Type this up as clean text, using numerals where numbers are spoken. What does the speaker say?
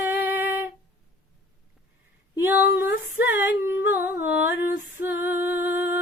Yalnız sen varsın.